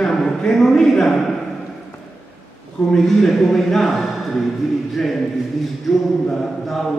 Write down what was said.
Che non era, come dire, come in altri dirigenti, disgiunta dal